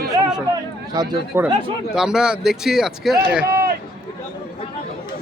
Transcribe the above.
সমস্যা সাহায্য করেন। তো আমরা দেখছি আজকে।